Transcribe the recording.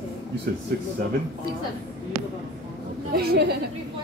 You said 6'7"? 6'7". No, 3, 4.